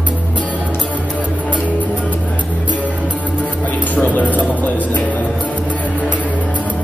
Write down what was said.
I get in trouble every time I play this damn thing.